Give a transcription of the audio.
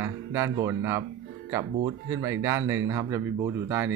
ด้านบนนะครับ กับบูทขึ้นมาอีกด้านหนึ่งนะครับ จะมีบูทอยู่ใต้นี้